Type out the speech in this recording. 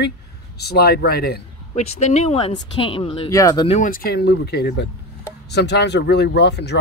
Slide right in. Which the new ones came lubricated. Yeah, the new ones came lubricated, but sometimes they're really rough and dry.